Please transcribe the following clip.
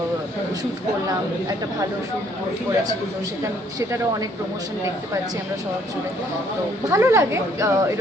Shoot করলাম, একটা ভালো শ্যুট করেছি, তো সেটারও অনেক প্রমোশন দেখতে পাচ্ছি আমরা শহর জুড়ে। তো ভালো লাগে।